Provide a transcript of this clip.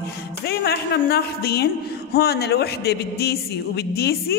زي ما إحنا ملاحظين هون الوحدة بالديسي وبالديسي.